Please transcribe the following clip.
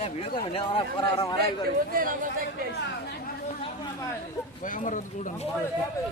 Video করবেন, ওরা মারাই করে। ভাই, আমার।